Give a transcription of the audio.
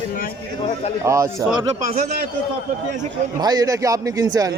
আচ্ছা ভাই, এটা কি আপনি কিনছেন?